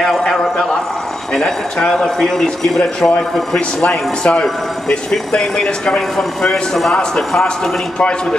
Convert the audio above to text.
Arabella, and at the tail of the field is Give It a Try for Chris Lang. So there's 15 metres coming from first to last. They passed the winning post with a